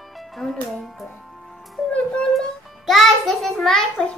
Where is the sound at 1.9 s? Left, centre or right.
Left.